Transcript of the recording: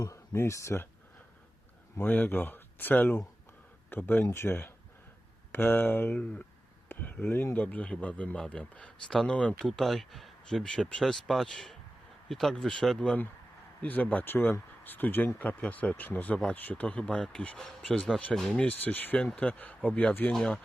Miejsce mojego celu to będzie Pelplin, dobrze chyba wymawiam. Stanąłem tutaj, żeby się przespać i tak wyszedłem i zobaczyłem studzieńka Piaseczno. Zobaczcie, to chyba jakieś przeznaczenie. Miejsce święte objawienia.